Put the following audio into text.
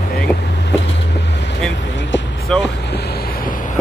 Anything. So.